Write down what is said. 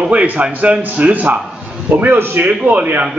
会产生磁场。我们有学过两个。